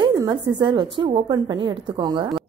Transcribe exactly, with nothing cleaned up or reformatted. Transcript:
இந்த மாதிரி சிசர் வச்சு ஓப்பன் பண்ணி எடுத்துக்கோங்க.